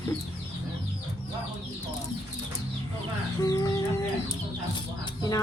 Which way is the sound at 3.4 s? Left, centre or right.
Centre.